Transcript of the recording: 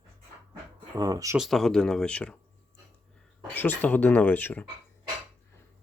А, 6 година вечора. 6 година вечора.